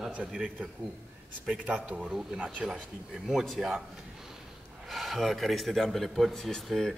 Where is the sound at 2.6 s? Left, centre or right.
Centre.